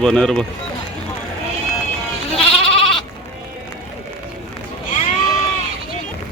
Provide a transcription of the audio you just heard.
நேருபா.